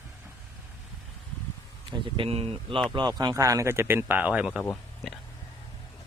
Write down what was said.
ก็จะเป็นรอบๆข้างๆนี่ก็จะเป็นป่าอ้อยหมดครับผมเนี่ย